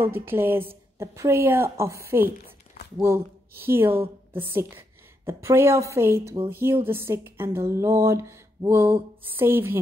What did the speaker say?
Declares the prayer of faith will heal the sick. The prayer of faith will heal the sick and the Lord will save him.